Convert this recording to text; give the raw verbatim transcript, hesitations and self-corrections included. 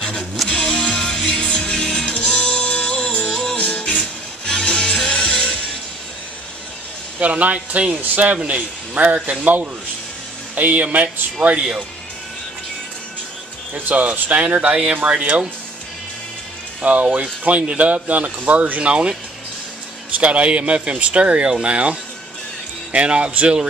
Got a nineteen seventy American Motors A M X radio. It's a standard A M radio. Uh, we've cleaned it up, done a conversion on it. It's got A M F M stereo now and auxiliary.